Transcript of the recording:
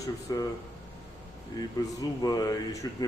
Залишився і без зуба, і чуть не.